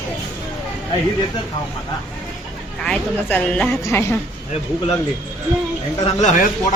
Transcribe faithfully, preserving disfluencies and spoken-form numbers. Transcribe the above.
काय ही देतात खाऊ मला. काय तुमचं चालला काय? अरे, भूक लागली. यांका चांगलं हयच पोटा.